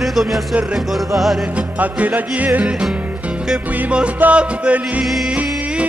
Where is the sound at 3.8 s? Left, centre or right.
Right.